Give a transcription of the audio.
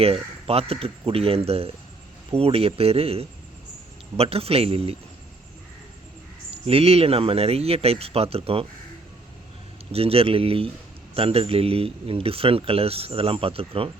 பார்த்துட்டு இருக்கக்கூடிய இந்த பூவுடைய பேர் பட்டர்ஃப்ளை லில்லி. லில்லியில் நம்ம நிறைய டைப்ஸ் பார்த்துருக்கோம். Ginger lily, thunder lily in different colours அதெல்லாம் பார்த்துருக்குறோம்.